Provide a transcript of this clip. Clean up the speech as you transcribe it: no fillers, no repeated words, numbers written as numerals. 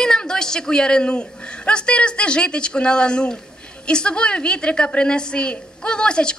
Нам дощику ярину, рости, рости, житечку на лану. І з собою вітрика принеси, колосячко.